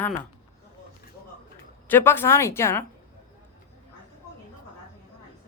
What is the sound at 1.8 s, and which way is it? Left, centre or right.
A woman's voice, centre.